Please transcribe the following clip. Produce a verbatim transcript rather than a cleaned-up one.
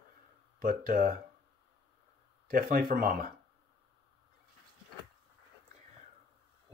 But uh, definitely for Mama.